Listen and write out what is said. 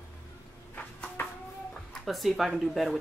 Let's see if I can do better with